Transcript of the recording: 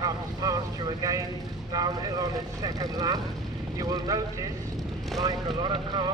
Comes past you again, downhill on its second lap. You will notice, like a lot of cars.